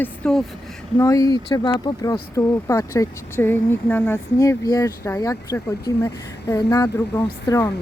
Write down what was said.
No i trzeba po prostu patrzeć, czy nikt na nas nie wjeżdża, jak przechodzimy na drugą stronę.